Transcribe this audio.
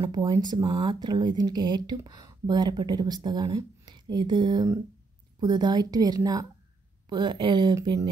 Points മാത്രമുള്ളൂ. ഇതെനിക്ക് ഏറ്റവും ഉപകാരപ്പെട്ട ഒരു പുസ്തകമാണ്. ഇത് പുതുതായിട്ട് വരുന്ന പിന്നെ.